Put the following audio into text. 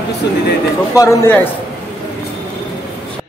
Super ఉంది guys.